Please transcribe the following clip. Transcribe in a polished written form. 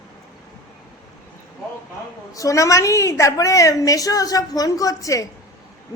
সোনামানি, তারপরে মেশো সব ফোন করছে।